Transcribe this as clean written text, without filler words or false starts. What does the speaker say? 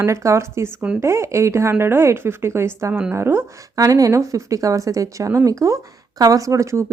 100 covers తీసుకుంటే 800 850కో ఇస్తామన్నారు. కానీ నేను 50 కవర్స్ తెచ్చాను. మీకు కవర్స్ కూడా.